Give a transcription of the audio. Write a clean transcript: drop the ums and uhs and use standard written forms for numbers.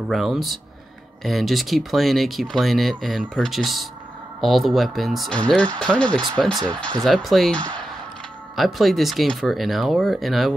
Rounds, and just keep playing it, keep playing it, and purchase all the weapons. And they're kind of expensive because I played this game for an hour and I